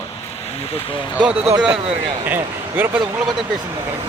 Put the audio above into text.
இதோ, இதோ, இதோ. இவரை பார்த்து, உங்களை பார்த்து பேசியிருந்தோம். கரெக்ட்.